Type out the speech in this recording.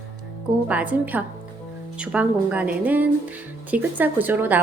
그리고 맞은편 주방 공간에는 디귿자 구조로 나와.